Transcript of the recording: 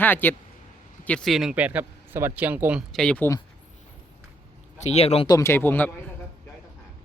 577418 ครับสวัสดิ์เชียงกงชัยภูมิ สี่แยกลงต้มชัยภูมิครับ ย้อยนะครับย้อยต่างหาก